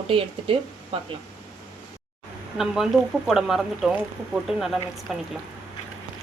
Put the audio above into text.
போட்டு எடுத்துகிட்டு பார்க்கலாம். நம்ம வந்து உப்பு போட மறந்துட்டோம். உப்பு போட்டு நல்லா மிக்ஸ் பண்ணிக்கலாம்.